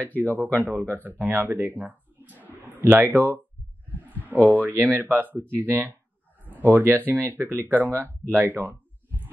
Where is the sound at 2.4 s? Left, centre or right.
Right.